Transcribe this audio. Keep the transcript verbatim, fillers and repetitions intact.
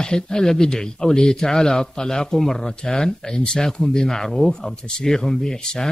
هذا بدعي. قوله تعالى: الطلاق مرتان فإمساك بمعروف أو تسريح بإحسان.